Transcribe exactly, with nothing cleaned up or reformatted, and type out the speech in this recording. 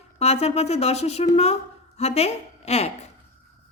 পাঁচ আর পাঁচে দশের শূন্য, হাতে এক।